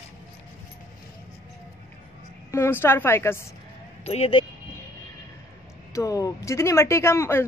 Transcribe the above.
Moon star ficus. तो ये देख, तो जितनी मट्टी कम।